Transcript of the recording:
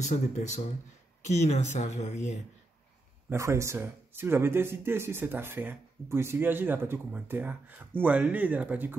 Ce sont des personnes qui n'en savent rien. Mes frères et sœurs, si vous avez des idées sur cette affaire, vous pouvez aussi réagir dans la partie commentaire ou aller dans la partie.